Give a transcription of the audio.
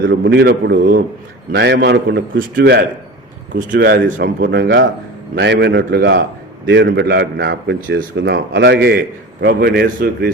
మునిగినప్పుడు నయమనుకున్న కుష్ఠువ్యాధి సంపూర్ణంగా నయమైనట్లుగా దేవుని బిడ్డలా జ్ఞాపకం చేసుకుందాం. అలాగే ప్రభు అయిన యేసు.